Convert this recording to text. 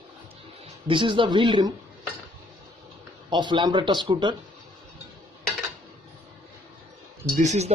This is the wheel rim of Lambretta scooter. This is the